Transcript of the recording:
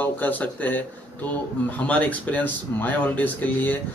कर सकते हैं। तो हमारे experience my holidays के लिए।